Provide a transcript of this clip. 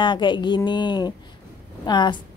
Kayak gini. Nah,